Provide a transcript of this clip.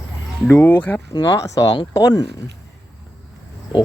ดูครับเงาะสองต้น โอ้